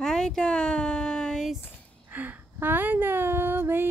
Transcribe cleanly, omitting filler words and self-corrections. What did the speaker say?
Hi guys! Hello, baby!